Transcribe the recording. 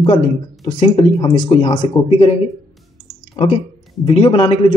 का लिंक। तो सिंपली हम इसको यहाँ से कॉपी करेंगे। ओके, वीडियो बनाने के लिए जो